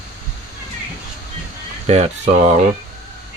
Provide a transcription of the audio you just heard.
82